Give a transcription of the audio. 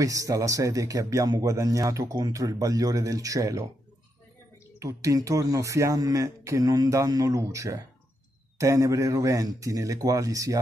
Questa la sede che abbiamo guadagnato contro il bagliore del cielo. Tutt'intorno fiamme che non danno luce, tenebre roventi nelle quali si